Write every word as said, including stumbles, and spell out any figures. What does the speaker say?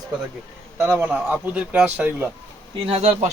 থাকবে। তারা বানা আপুদের ক্রাশ শাড়িগুলো তিন হাজার।